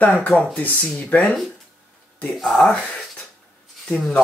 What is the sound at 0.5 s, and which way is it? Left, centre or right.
Speech, left.